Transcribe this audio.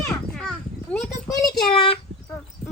Makeup कोणी केला?